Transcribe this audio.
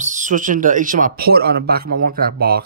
Switching the HDMI port on the back of my OneConnect box.